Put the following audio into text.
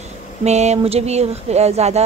मुझे भी ज़्यादा।